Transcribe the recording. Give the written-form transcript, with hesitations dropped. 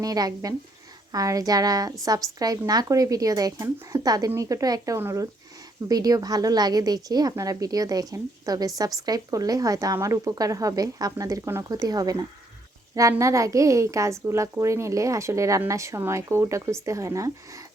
রাখবেন। আর যারা সাবস্ক্রাইব না করে ভিডিও দেখেন তাদের নিকটও একটা অনুরোধ, ভিডিও ভালো লাগে দেখে আপনারা ভিডিও দেখেন, তবে সাবস্ক্রাইব করলে হয়তো আমার উপকার হবে, আপনাদের কোনো ক্ষতি হবে না। রান্নার আগে এই কাজগুলো করে নিলে আসলে রান্নার সময় কৌটা খুঁজতে হয় না।